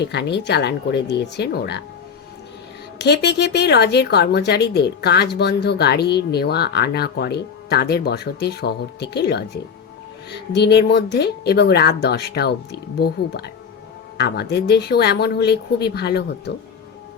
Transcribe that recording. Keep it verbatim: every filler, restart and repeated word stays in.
সেখানেই চালান করে দিয়েছেন ওরা। খেপে খেপে লজের কর্মচারীদের কাঁচবন্ধ গাড়ি নেওয়া আনা করে তাদের বসতি শহর থেকে লজে, দিনের মধ্যে এবং রাত দশটা অবধি বহুবার। আমাদের দেশেও এমন হলে খুবই ভালো হতো।